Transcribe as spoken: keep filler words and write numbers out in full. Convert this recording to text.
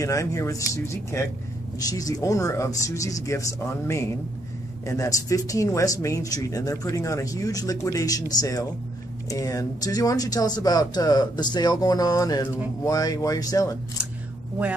And I'm here with Susie Keck, and she's the owner of Susie's Gifts on Main, and that's fifteen West Main Street, and they're putting on a huge liquidation sale. And Susie, why don't you tell us about uh, the sale going on and Okay. why, why you're selling? Well,